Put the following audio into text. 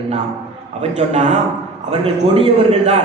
அவன் சொன்னான், அவர்கள் கொடியவர்கள் தான்.